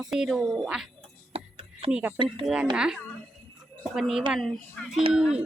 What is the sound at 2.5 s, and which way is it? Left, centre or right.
Speech, centre.